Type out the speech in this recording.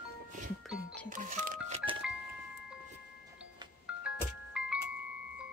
선크림 챙겨서.